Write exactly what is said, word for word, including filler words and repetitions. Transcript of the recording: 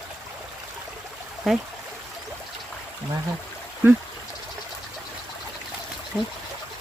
ไป มาครับ ไป.